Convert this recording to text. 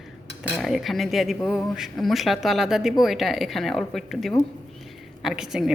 তা এখানে দিয়ে দিব মশলা তো আলাদা দিব, এটা এখানে অল্প একটু দিব আর কি চিংড়ি।